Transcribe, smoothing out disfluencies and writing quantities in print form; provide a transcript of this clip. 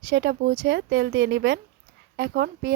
সেটা বুঝে তেল দিয়ে নেবেন। এখন।